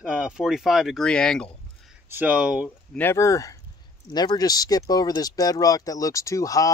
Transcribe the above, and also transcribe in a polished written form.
45-degree angle. So never, never just skip over this bedrock that looks too high.